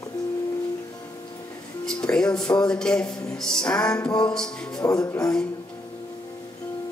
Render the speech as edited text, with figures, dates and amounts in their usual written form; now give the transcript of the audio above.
It's braille for the deaf and a signpost for the blind.